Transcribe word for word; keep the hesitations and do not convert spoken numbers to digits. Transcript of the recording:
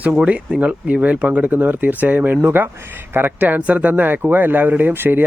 കൂടി നിങ്ങൾ ഗിവ്വേയിൽ പങ്കെടുക്കുന്നവർ തീർച്ചയായും എണ്ണുക. കറക്റ്റ് ആൻസർ തന്നെ അയക്കുക. എല്ലാവരുടെയും ശരി.